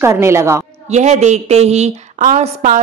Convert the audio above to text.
करने लगा। यह देखते ही आसपास।